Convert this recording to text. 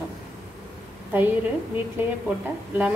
தயிர், வீட்டிலையே போட்ட லெமன்.